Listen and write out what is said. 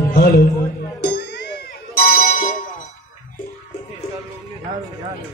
Hello.